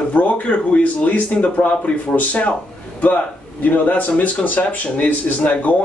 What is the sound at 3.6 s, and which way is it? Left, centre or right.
Speech, left.